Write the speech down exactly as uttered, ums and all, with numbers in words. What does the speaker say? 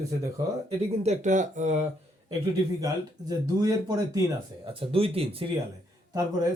দেখো, এটি কিন্তু একটা আহ, একটু ডিফিকাল্ট যে দুইয়ের পরে তিন আছে। আচ্ছা, দুই তিন সিরিয়ালে, তারপরে।